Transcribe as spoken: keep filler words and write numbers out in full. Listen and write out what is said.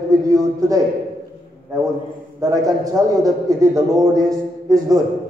With you today. I would, that I can tell you that indeed the Lord is, is good.